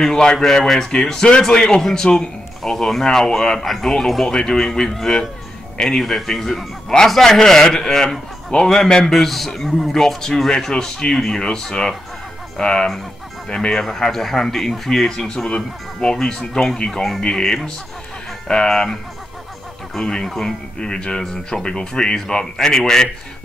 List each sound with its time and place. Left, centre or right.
0.0 s a man's voice: centre
1.8 s a man's voice: centre
20.0 s a man's voice: centre